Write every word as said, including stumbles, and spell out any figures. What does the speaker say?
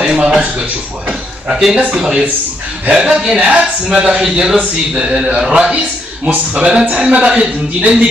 العمارات وكتشوفوها، راه كاين الناس اللي باغية تسكن. هذا كينعكس المداخل ديالو السيد الرئيس مستقبلا تاع المداخل المدينة اللي.